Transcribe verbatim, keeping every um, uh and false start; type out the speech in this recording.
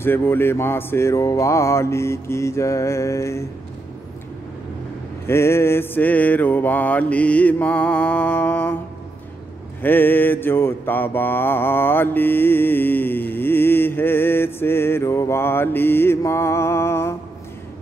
से बोले माँ शेरोवाली की जय। हे शेरोवाली माँ, हे जोता वाली, हे शेरोवाली माँ।